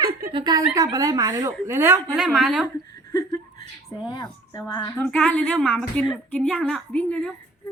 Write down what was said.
ต้นกล้าต้นกล้าไปไล่หมาเลยลูกเร็วๆไปไล่หมาเร็ว แซ่บแต่ว่า ต้นกล้าเร็วๆหมามากินกินย่างแล้ววิ่งเร็วๆ